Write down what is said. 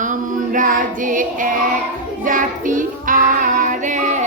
আমরা যে এক জাতি আর।